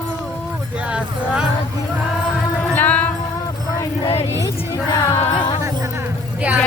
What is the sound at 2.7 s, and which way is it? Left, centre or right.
Music, left.